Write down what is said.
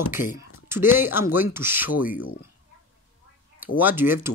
Okay, today I'm going to show you what you have to